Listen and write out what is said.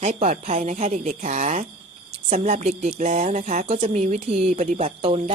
ให้ปลอดภัยนะคะเด็กๆค่ะ สำหรับเด็กๆแล้วนะคะ ก็จะมีวิธีปฏิบัติตน